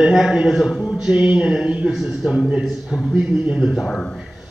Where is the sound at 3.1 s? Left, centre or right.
Centre.